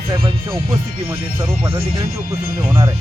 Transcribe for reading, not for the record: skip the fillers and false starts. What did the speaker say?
साहेबांच्या उपस्थितीमध्ये, सर्व पदाधिकाऱ्यांच्या उपस्थितीमध्ये होणार आहे.